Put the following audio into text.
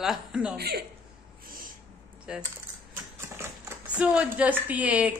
No, just ये एक।